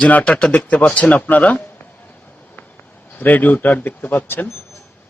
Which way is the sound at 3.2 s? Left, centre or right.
Left.